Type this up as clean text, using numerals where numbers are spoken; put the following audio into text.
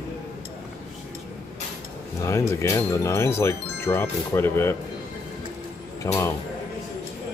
Nines again. The nines like dropping quite a bit. Come on.